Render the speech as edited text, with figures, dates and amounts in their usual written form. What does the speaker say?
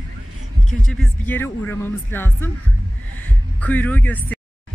İlk önce biz bir yere uğramamız lazım. Kuyruğu göster.